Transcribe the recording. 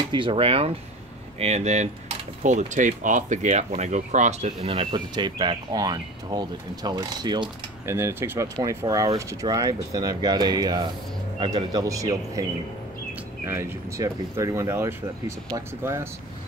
These around, and then I pull the tape off the gap when I go across it, and then I put the tape back on to hold it until it's sealed. And then it takes about 24 hours to dry, but then I've got a double sealed pane. As you can see, I paid $31 for that piece of plexiglass.